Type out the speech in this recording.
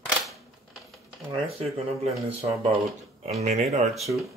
Alright, so you're going to blend this for about a minute or two.